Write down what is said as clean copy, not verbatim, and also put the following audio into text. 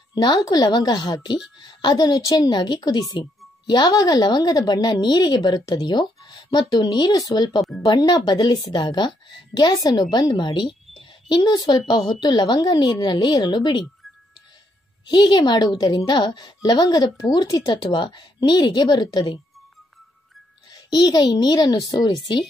4 ಲವಂಗ ಹಾಕಿ ಅದನ್ನು ಚೆನ್ನಾಗಿ ಕುದಿಸಿ. ಯಾವಾಗ ಲವಂಗದ ಬಣ್ಣ ನೀರಿಗೆ ಬರುತ್ತದೆಯೋ ಮತ್ತು ನೀರು ಸ್ವಲ್ಪ ಬಣ್ಣ ಬದಲಿಸಿದಾಗ ಗ್ಯಾಸನ್ನು ಬಂದ್ ಮಾಡಿ ಇನ್ನೂ ಸ್ವಲ್ಪ ಹೊತ್ತು ಲವಂಗ ನೀರಿನಲ್ಲಿ ಇರಲು ಬಿಡಿ. ಹೀಗೆ ಮಾಡುವುದರಿಂದ ಲವಂಗದ ಪೂರ್ತಿ ತತ್ವ ನೀರಿಗೆ ಬರುತ್ತದೆ. ಈಗ ಈ ನೀರನ್ನು ಸೋರಿಸಿ.